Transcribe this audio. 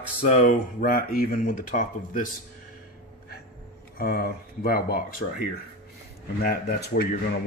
So, right even with the top of this valve box right here. And that's where you're going to